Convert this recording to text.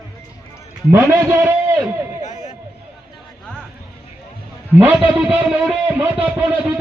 મને જ્યારે મત અધિકાર મળ્યો, મત આપવાનો અધિકાર.